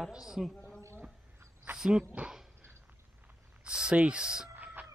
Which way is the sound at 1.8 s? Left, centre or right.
Centre.